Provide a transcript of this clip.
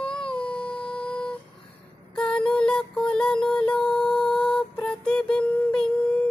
కనుల కొలనులో ప్రతిబింబించే.